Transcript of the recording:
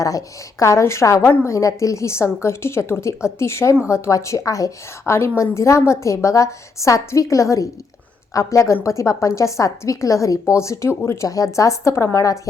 आहे, कारण श्रावण महिन्यातील ही संकष्टी चतुर्थी अतिशय महत्त्वाची आहे. आणि मंदिरामध्ये बघा सात्विक लहरी, आपल्या गणपती बाप्पांच्या सात्विक लहरी, पॉझिटिव्ह ऊर्जा ह्या जास्त प्रमाणात.